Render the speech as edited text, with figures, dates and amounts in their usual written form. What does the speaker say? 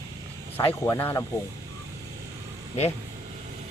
ซ้ายขวาหน้าลำโพง เนี่ย